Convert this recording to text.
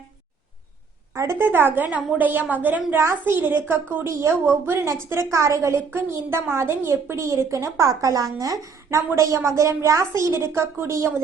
அடுத்ததாக நம்முடைய மகரம் ராசியில் இருக்கக்கூடிய ஒவ்வொரு நட்சத்திரக்காரர்களுக்கும் இந்த மாதம் எப்படி இருக்குன்னு பார்க்கலாங்க. நம்முடைய மகரம் ராசியில் இருக்கக்கூடிய